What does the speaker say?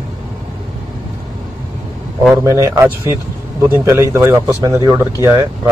और मैंने आज फिर 2 दिन पहले ही दवाई वापस मैंने रीऑर्डर किया है।